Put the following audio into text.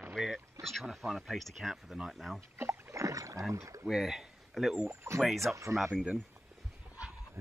We're just trying to find a place to camp for the night now, and we're a little ways up from Abingdon.